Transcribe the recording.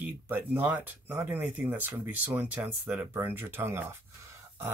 Heat, but not anything that's going to be so intense that it burns your tongue off.